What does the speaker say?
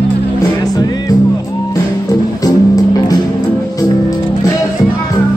Essa aí, pô.